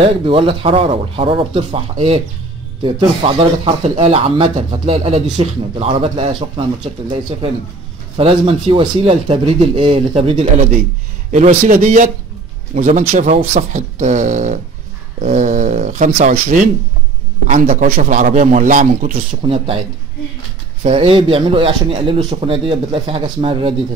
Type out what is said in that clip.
بيولد حرارة، والحرارة بترفع إيه؟ ترفع درجه حرارة الاله عامة، فتلاقي الاله دي سخنت، العربية تلاقيها سخنة، الموتوسيكل تلاقيه سخن. فلازما في وسيلة لتبريد الايه؟ لتبريد الاله دي. الوسيلة ديت وزي ما انت شايف اهو في صفحة 25 عندك اهو، شايف العربية مولعه من كتر السخونيه بتاعتها. فايه بيعملوا إيه عشان يقللوا السخونيه ديت؟ بتلاقي في حاجة اسمها الراديتر.